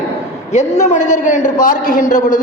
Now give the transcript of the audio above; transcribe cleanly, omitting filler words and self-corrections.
எந்த மனிதர்கள் என்று பார்க்கின்ற பொழுது.